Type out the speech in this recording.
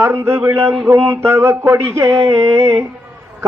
சார்ந்து விளங்கும் தவக்கொடியே.